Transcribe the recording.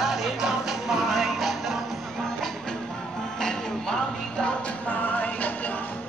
Daddy don't mind, and mommy don't mind.